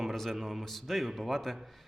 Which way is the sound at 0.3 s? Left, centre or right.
Centre.